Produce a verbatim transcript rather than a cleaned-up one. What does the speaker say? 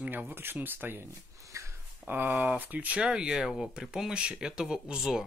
У меня в выключенном состоянии. А, включаю я его при помощи этого узора.